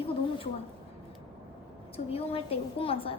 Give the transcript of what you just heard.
이거 너무 좋아요. 저 미용할 때 이것만 써요.